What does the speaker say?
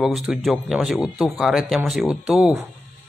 Bagus tuh, joknya masih utuh, karetnya masih utuh.